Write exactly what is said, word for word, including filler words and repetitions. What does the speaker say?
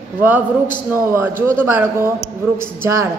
વ વૃક્ષનો વ. જુઓ તો બાળકો, વૃક્ષ, ઝાડ.